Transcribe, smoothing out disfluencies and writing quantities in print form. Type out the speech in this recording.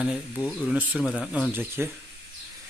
Yani bu ürünü sürmeden önceki.